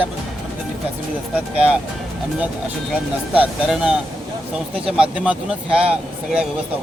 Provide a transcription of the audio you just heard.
पद्धतीची फॅसिलिटीज असतात त्या अनुदान आश्रमशाळा नसतात, कारण संस्थेच्या माध्यमातूनच ह्या सगळ्या व्यवस्था.